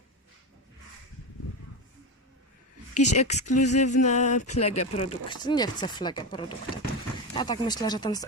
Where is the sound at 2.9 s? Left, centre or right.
Left.